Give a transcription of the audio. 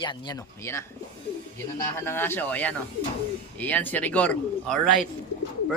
Yan, yan oh. Yan na. Ginanahan na nga siya oh. Ayan oh. Iyan si Rigor. Alright.